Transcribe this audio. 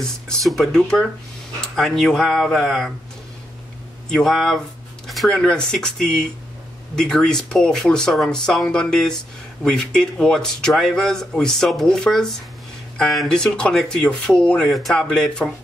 Super duper, and you have 360 degrees powerful surround sound on this with 8 watts drivers with subwoofers, and this will connect to your phone or your tablet from